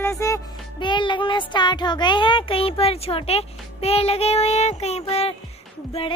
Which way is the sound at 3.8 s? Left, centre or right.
Left.